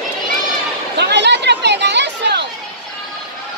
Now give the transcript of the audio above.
Con el otro pega eso.